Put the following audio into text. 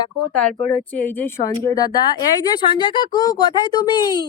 দেখো তারপর হচ্ছে এই যে সঞ্জয় দাদা, এই যে সঞ্জয় কাকু কোথায় তুমি?